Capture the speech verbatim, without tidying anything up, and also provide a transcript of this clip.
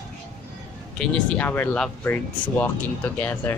Can you see our lovebirds walking together?